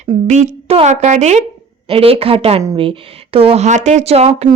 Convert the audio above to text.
বৃত্ত আকারে রেখা টানবে। তো হাতে চক।